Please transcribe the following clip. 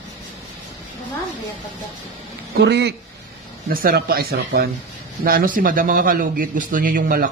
Correct. Nasarap pa ay sarapan. Na ano si Madam, mga kalugit, gusto niya yung malaki.